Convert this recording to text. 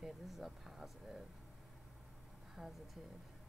Okay, this is a positive. Positive.